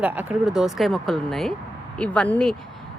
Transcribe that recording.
అక్కడ కూడా దోసకాయ మొక్కలు ఉన్నాయి. ఇవన్నీ.